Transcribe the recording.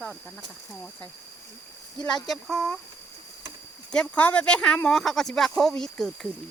ซ้อนกันแล้วก็ห่อใส่ กินหลายเจ็บคอ เจ็บคอไปหาหมอเขาก็สิว่าโควิดเกิดขึ้นอีก.